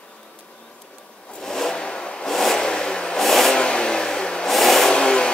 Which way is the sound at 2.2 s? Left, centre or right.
Centre.